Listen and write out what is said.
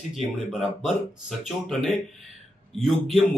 છે, જે એમણે બરાબર સચોટ અને યોગ્ય.